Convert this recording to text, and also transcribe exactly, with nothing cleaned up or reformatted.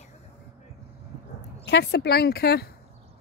Casablanca.